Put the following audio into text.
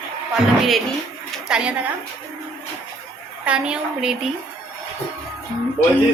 Pallavi ready, Tania টাকা, তানিয়াও ready.